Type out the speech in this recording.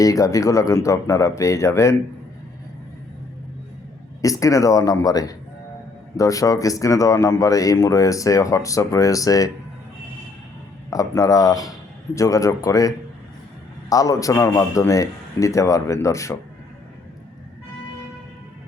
এই গাভীগুলো কিন্তু আপনারা পেয়ে যাবেন স্ক্রিনে দেওয়া নাম্বারে। দর্শক, স্ক্রিনে দেওয়া নাম্বারে ইমো রয়েছে, হোয়াটসঅ্যাপ রয়েছে, আপনারা যোগাযোগ করে আলোচনার মাধ্যমে নিতে পারবেন দর্শক।